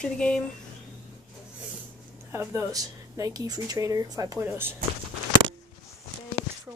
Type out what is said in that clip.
The game, have those Nike Freetrainer 5.0s. Thanks for